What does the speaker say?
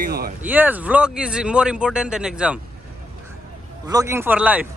Yes, vlog is more important than exam. Vlogging for life.